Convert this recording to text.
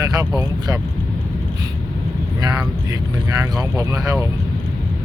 นะครับผมกับ งานอีกหนึ่งงานของผมนะครับผม